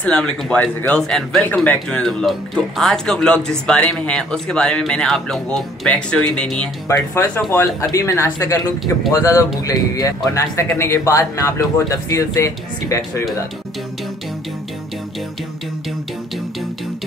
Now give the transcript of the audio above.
अस्सलाम वालेकुम boys and girls and welcome back to another vlog। तो आज का व्लॉग जिस बारे में है उसके बारे में मैंने आप लोगों को बैक स्टोरी देनी है। But first of all अभी मैं नाश्ता कर लूँ क्योंकि बहुत ज़्यादा भूख लगी हुई है, और नाश्ता करने के बाद मैं आप लोगों को तफसील से इसकी बैक स्टोरी बताता हूँ।